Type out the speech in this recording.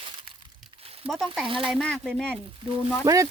บ่ต้องแต่งอะไรมากเลยแม่นี่ ดูน็อต ไม่ได้